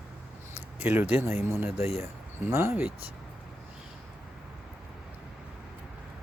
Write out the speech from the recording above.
І людина йому не дає. Навіть.